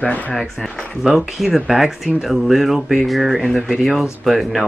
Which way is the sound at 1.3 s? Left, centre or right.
Centre.